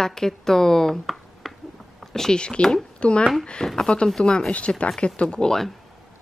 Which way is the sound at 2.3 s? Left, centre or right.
Left.